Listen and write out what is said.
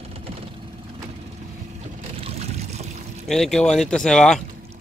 Miren qué bonito se va.